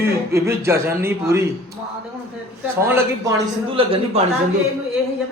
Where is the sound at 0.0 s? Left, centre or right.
Centre.